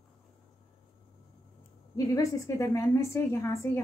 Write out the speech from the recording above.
ये व्यूअर्स इसके दरमियान में से यहाँ से।